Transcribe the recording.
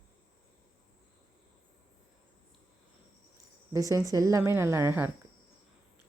Designs எல்லாமே நல்லா அழகாக இருக்குது.